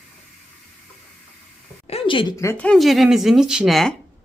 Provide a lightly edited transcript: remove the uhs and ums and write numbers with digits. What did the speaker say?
Öncelikle tenceremizin içine